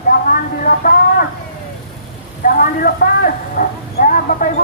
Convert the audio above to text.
Jangan dilepas. Jangan dilepas. Ya, Bapak Ibu.